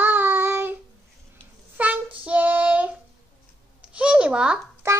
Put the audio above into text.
Thank you. Here you are.